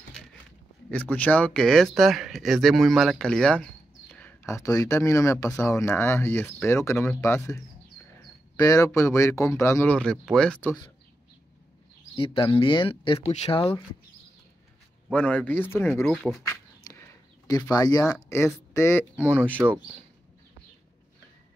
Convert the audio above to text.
He escuchado que esta es de muy mala calidad. Hasta ahorita a mí no me ha pasado nada y espero que no me pase. Pero pues voy a ir comprando los repuestos. Y también he escuchado, bueno, he visto en el grupo que falla este monoshock.